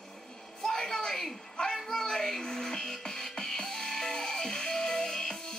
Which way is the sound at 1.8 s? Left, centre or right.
Centre.